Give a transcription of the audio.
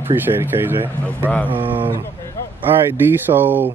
Appreciate it, KJ. No problem. All right, D, so